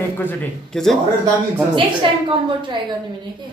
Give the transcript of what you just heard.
एकैचोटि। के चाहिँ? Next time combo try गर्ने भने के?